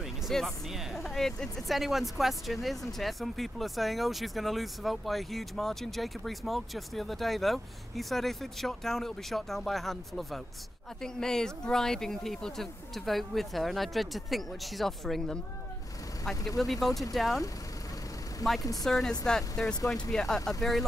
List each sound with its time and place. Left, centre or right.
0.0 s speech: centre
18.6 s speech: left
18.9 s speech: centre